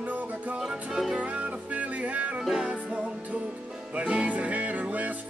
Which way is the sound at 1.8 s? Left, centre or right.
Right.